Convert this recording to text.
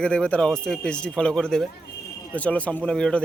দেখবে তারা অবশ্যই পেজটি ফলো করে দেবে। তো চলো সম্পূর্ণ ভিডিওটা।